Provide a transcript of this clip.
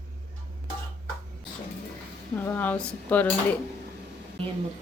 Wow, super ఉంది.